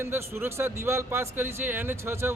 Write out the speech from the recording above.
અંદર સુરક્ષા દિવાલ પાસ કરી છે, એને 6 6.